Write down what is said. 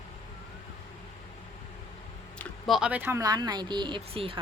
บอกเอาไปทำร้านไหนดี FC ค่ะ